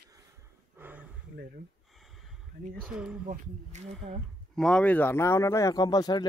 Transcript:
फुलहरू अनि यसो बस्नु एउटा। महावीर झर्ना आउनलाई यहाँ कम्पलसरी।